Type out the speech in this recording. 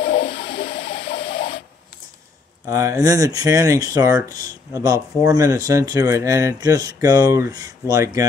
And then the chanting starts about 4 minutes into it, and it just goes like.